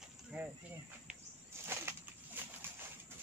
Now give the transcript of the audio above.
Ayo, sini.